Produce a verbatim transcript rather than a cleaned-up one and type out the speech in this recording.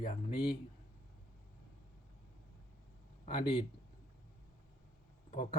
อย่างนี้ อดีต พอ